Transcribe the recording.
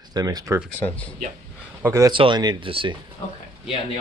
That makes perfect sense. Yep. Okay, that's all I needed to see. Okay. Yeah, and the